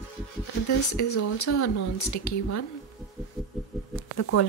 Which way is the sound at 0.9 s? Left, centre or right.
Left.